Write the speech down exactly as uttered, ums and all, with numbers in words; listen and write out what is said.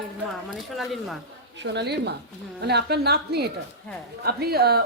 মা মানে সোনালির মা। সোনালির মা, মানে আপনার নাতনি এটা? হ্যাঁ। আপনি।